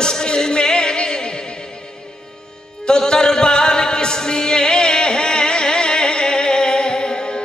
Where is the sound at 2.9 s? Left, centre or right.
Left.